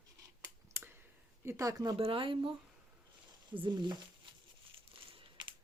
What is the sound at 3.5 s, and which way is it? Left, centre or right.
Speech, right.